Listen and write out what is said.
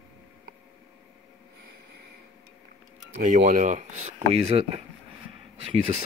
And you want to squeeze it, squeeze the